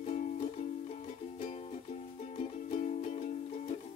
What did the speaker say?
(no speech)